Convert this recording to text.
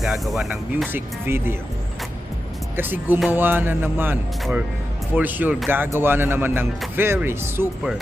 Gagawa ng music video. Kasi gumawa na naman or for sure gagawa na naman ng very super.